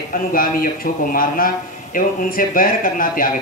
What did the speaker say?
अनुगामी यक्षों को मारना एवं उनसे बैर करना त्याग।